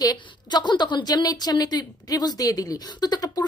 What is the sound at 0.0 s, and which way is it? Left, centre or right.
A woman's voice, left.